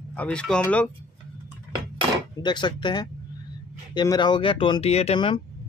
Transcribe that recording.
अब इसको हम लोग देख सकते हैं, ये मेरा हो गया 28 mm।